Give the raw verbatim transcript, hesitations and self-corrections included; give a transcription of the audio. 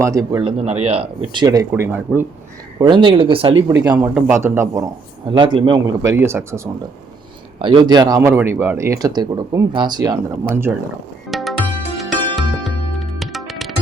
பாதிப்புகள்லேருந்து நிறையா வெற்றி அடையக்கூடிய நாட்கள். குழந்தைகளுக்கு சளி பிடிக்காம மட்டும் பார்த்துட்டா போகிறோம், எல்லாத்துலேயுமே உங்களுக்கு பெரிய சக்ஸஸ் உண்டு. அயோத்தியா ராமர் வழிபாடு ஏற்றத்தை கொடுக்கும். ராசியா நிறம் மஞ்சள் நிறம்.